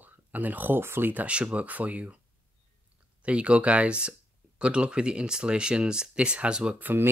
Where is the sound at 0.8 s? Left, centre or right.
Right.